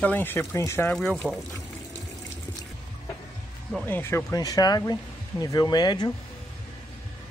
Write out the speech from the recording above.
Ela encher para o enxágue, eu volto. Bom, encheu para o enxágue, nível médio.